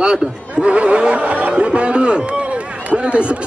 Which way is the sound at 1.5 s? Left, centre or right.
Right.